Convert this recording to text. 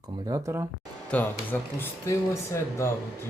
Акумулятора. Так, запустилося, дав.